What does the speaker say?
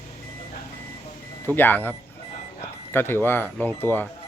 ทุกอย่างครับ ก็ถือว่าลงตัว